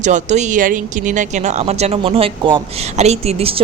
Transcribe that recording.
যতই ইয়ারিং কিনি না কেন আমার যেন মনে হয় কম। আর এই 30।